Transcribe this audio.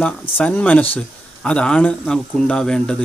സന്മനസ്സ് അതാണ് നമുക്കുണ്ടാവേണ്ടത്.